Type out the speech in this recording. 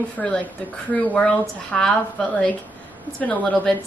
For like the crew world to have, but like it's been a little bit.